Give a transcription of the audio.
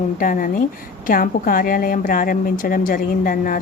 ఉంటానని క్యాంపు కార్యాలయం ప్రారంభించడం జరిగిందన్నారు.